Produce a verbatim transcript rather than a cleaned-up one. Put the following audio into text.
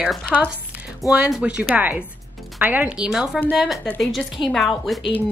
Puffs ones, which you guys, I got an email from them that they just came out with a